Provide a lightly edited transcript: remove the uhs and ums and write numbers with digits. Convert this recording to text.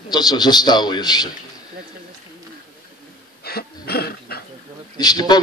To, co zostało jeszcze. Jeśli powiem,